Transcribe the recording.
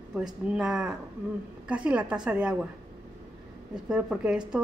Pues casi la taza de agua. Espero, porque esto